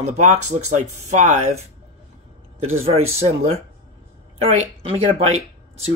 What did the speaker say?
On the box looks like 5. That is very similar. All right, let me get a bite. See.